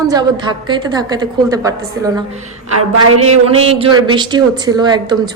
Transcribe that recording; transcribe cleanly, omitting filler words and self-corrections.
যাবত ধাক্কাইতে ধাক্কাইতে খুলতে পারতেছিল না। আর বাইরে অনেক জোরে বৃষ্টি হচ্ছিল, একদম।